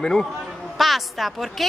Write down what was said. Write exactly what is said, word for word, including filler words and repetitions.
Menù? Pasta, porchetta.